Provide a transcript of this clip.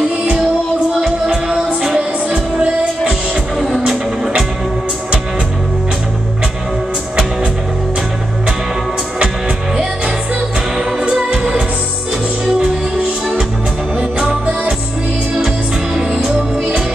The old world's resurrection. And it's a complex situation when all that's real is really your creation.